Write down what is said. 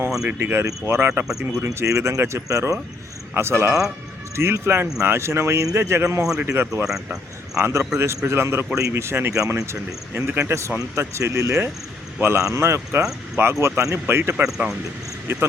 రెడ్డి గారి పోరాట పటిమ గురించి ఏ విధంగా చెప్పారో, అసలు స్టీల్ ప్లాంట్ నాశనం అయ్యిందే జగన్మోహన్ రెడ్డి గారి ద్వారా అంట. ఆంధ్రప్రదేశ్ ప్రజలందరూ కూడా ఈ విషయాన్ని గమనించండి. ఎందుకంటే సొంత చెల్లెలే వాళ్ళ అన్న యొక్క భాగవతాన్ని బయట పెడతా ఉంది. ఇతను.